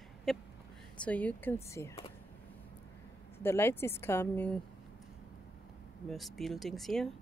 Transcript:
Yep, so you can see the lights is coming, most buildings here.